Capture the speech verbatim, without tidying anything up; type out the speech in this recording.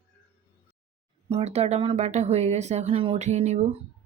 ভর্তাটা আমার বাটা হয়ে গেছে, এখন আমি উঠিয়ে নিব।